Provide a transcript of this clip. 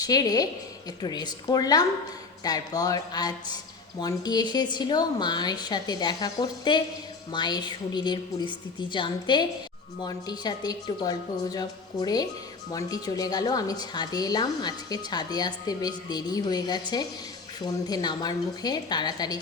সেরে একটু রেস্ট করলাম। তারপর আজ মন্টি এসেছিল মায়ের সাথে দেখা করতে, মায়ের শরীরের পরিস্থিতি জানতে। মন্টির সাথে একটু গল্প গুজব করে মন্টি চলে গেল। আমি ছাদে এলাম। আজকে ছাদে আসতে বেশ দেরি হয়ে গেছে, সন্ধে নামার মুখে তাড়াতাড়ি।